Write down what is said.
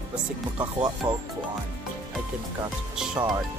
Basig makakuha pa og kuan. I can catch shark.